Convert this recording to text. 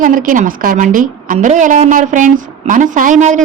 అందరికీ నమస్కారం అండి. అందరూ ఎలా ఉన్నారు ఫ్రెండ్స్? మన సాయినాథుని